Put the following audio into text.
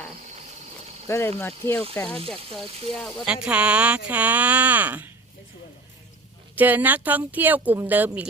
ก็เลยมาเที่ยวกัน จากโซเชียลว่า นะคะค่ะ เจอนักท่องเที่ยวกลุ่มเดิมอีก